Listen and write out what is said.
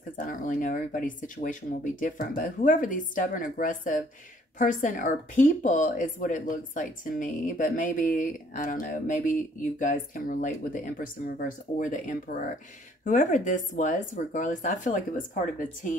Because I don't really know. Everybody's situation will be different. But whoever these stubborn, aggressive person or people is what it looks like to me. But maybe, I don't know, maybe you guys can relate with the Empress in reverse or the Emperor. Whoever this was, regardless, I feel like it was part of a team.